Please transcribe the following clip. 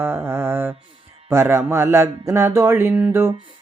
ಪರಮಲಗ್ನದೊಳಿಂದು.